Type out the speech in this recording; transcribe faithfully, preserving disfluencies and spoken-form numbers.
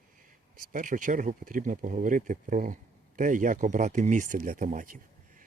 В першу чергу потрібно поговорити про те, як обрати місце для томатів.